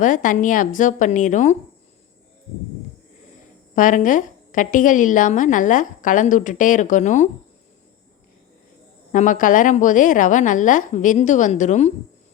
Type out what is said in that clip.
தண்ணியை அப்சர்வ் பண்ணிடும். பாருங்கள், கட்டிகள் இல்லாமல் நல்லா கலந்து விட்டுட்டே இருக்கணும். நம்ம கலரும் போதே ரவை நல்லா வெந்து வந்துடும்.